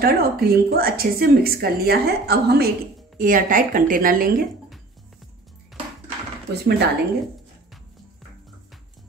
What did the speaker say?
और क्रीम को अच्छे से मिक्स कर लिया है। अब हम एक air tight container लेंगे, उसमें डालेंगे।